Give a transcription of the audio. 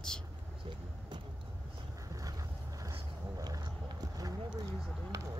We never use it indoors.